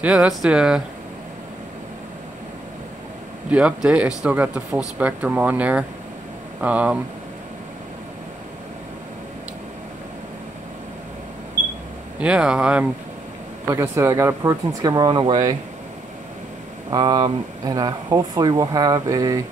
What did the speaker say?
Yeah, that's the update. I still got the full spectrum on there. Yeah, like I said, I got a protein skimmer on the way. And I hopefully will have a